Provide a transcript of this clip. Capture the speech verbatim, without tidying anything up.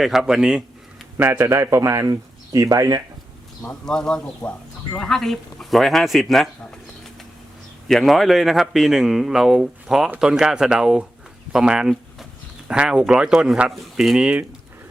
ครับวันนี้น่าจะได้ประมาณกี่ใบเนี่ย ร้อยร้อยกว่า ร้อยห้าสิบ ร้อยห้าสิบนะ อย่างน้อยเลยนะครับ ปีหนึ่งเราเพาะต้นกล้าสะเดาประมาณห้าหกร้อยต้นครับ ปีนี้